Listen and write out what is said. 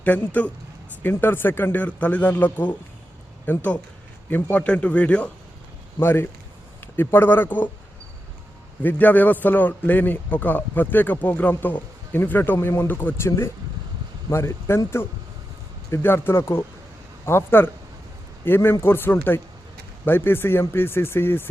10th inter second year తల్లిదండ్రులకు ఎంతో important video. మరి ఇప్పటి వరకు విద్యా వ్యవస్థలో లేని ఒక ప్రత్యేక ప్రోగ్రాంతో ఇన్ఫినిటో మీ ముందుకు వచ్చింది. మరి 10th విద్యార్థులకు ఆఫ్టర్ ఏమేం కోర్సులు ఉంటాయి, బైపీసీ, ఎంపీసీ, సిఈసి.